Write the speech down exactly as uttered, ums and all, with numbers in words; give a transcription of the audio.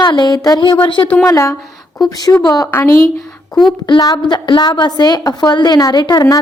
आले तर हे वर्ष तुम्हाला खूप शुभ आणि खूप लाभ लाभ असे फल देणारे ठरणार.